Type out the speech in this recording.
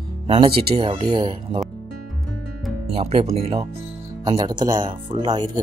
நனைச்சிட்டு அப்படியே அந்த நீங்கள் அப்ளை பண்ணுவீங்களோ அந்த இடத்துல ஃபுல்லாக இருக்க.